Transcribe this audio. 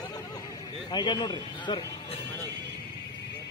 ಈಗ ನೋಡ್ರಿ ಸರ್.